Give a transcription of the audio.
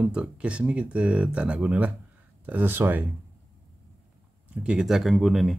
Untuk kes ni kita tak nak gunalah, tak sesuai. Okey, kita akan guna ni.